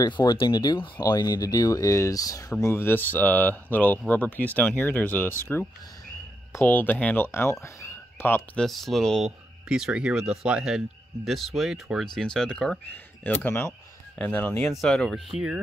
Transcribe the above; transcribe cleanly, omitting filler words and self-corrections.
Straightforward thing to do. All you need to do is remove this little rubber piece down here. There's a screw. Pull the handle out. Pop this little piece right here with the flathead this way towards the inside of the car. It'll come out. And then on the inside over here,